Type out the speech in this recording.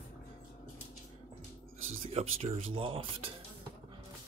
This is the upstairs loft.